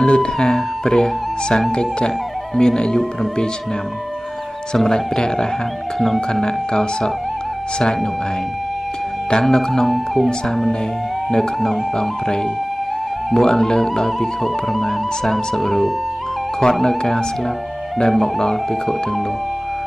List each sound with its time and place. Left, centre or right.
0.0 s speech: left
4.7 s speech: centre
5.9 s speech: centre
6.4 s speech: centre
9.3 s speech: centre
9.8 s speech: centre
11.2 s speech: centre
16.6 s speech: left
17.9 s speech: centre